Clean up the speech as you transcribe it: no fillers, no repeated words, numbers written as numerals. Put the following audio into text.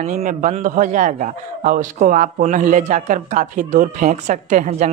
में बंद हो जाएगा और उसको आप पुनः ले जाकर काफ़ी दूर फेंक सकते हैं।